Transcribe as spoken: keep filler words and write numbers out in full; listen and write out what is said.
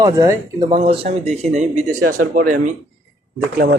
পাওয়া যায়, কিন্তু বাংলাদেশে আমি দেখি নাই, বিদেশে আসার পরে আমি দেখলাম। আর।